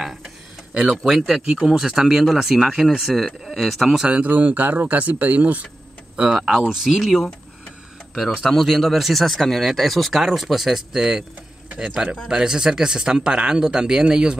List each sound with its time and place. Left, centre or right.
0.0 s a sound: centre
1.0 s speech: centre
4.0 s speech: right
6.3 s speech: centre
7.0 s speech: centre
8.5 s speech: centre